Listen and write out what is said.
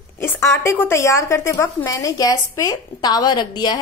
इस आटे को तैयार करते वक्त मैंने गैस पे तावा रख दिया है।